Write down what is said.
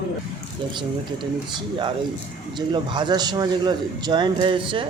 ক্যাপসিকামগুলো কেটে নিচ্ছি। আর ওই যেগুলো ভাজার সময় যেগুলো জয়েন্ট হয়েছে।